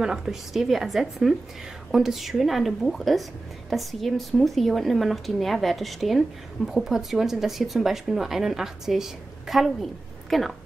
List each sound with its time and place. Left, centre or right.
0.0 s speech: centre